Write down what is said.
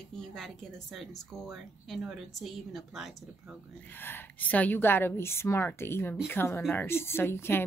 You got to get a certain score in order to even apply to the program. So you got to be smart to even become a nurse. So you can't.